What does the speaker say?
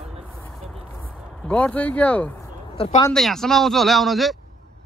गर्छ कि क्या हो? तर पानी त यहाँसम्म आउँछ होला आउन चाहिँ।